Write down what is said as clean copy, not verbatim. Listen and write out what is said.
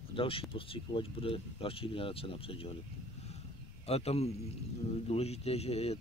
A další postřikovač bude další generace napřed, že? Ale tam důležité, že je.